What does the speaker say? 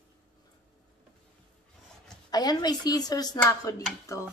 Ayan, may scissors na ako dito.